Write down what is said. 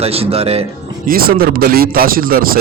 ಒತ್ತಾಯಿಸಿದ್ದಾರೆ. ಈ ಸಂದರ್ಭದಲ್ಲಿ ತಹಶೀಲ್ದಾರ್.